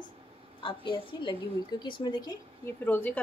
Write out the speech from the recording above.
आपकी ऐसी लगी हुई, क्योंकि इसमें देखिए ये फिरोजी।